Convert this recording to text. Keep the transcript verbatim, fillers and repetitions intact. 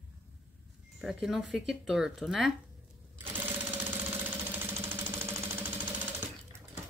Pra que não fique torto, né?